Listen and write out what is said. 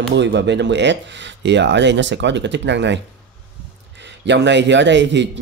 V50 và V50s thì ở đây nó sẽ có được cái chức năng này. Dòng này thì ở đây thì.